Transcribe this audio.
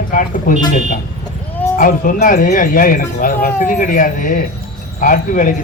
காட்டு பகுதியில் இருக்காங்க. அவர் சொன்னார், ஐயா எனக்கு வசதி கிடையாது, காட்டு வேலைக்கு.